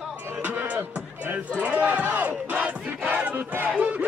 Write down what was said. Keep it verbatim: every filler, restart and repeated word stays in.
É só.